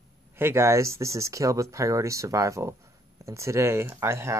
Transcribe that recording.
Hey guys, this is Caleb with Priority Survival, and today I have